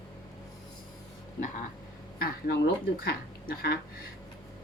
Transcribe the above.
นะคะ อ่ะลองลบดูค่ะนะคะ